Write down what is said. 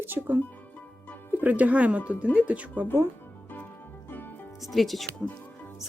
Олівчиком і продягаємо туди ниточку або стрічечку.